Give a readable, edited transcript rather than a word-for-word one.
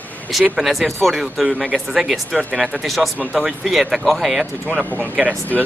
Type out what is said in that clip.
És éppen ezért fordította ő meg ezt az egész történetet, és azt mondta, hogy figyeljetek, ahelyett, hogy hónapokon keresztül